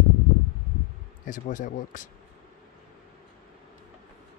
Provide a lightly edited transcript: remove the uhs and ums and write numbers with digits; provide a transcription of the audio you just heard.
I suppose that works.